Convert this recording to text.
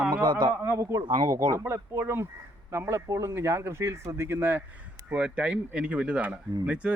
നമുക്ക് അങ്ങ് പൊക്കോളും. അങ്ങ് പൊക്കോളും. നമ്മളെപ്പോഴും ഞാൻ കൃഷിയിൽ ശ്രദ്ധിക്കുന്ന ടൈം എനിക്ക് വലുതാണ്. നിശ്ചിത.